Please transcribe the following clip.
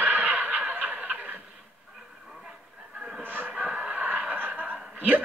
You.